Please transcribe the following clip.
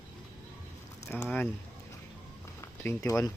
Yan. 21.